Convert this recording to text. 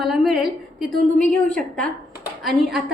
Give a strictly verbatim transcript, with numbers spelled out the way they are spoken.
मिळेल, तिथून तुम्ही घेऊ शकता. आणि आता.